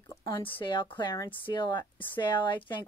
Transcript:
On sale, clearance sale, I think.